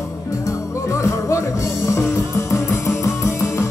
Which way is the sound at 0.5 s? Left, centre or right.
Left.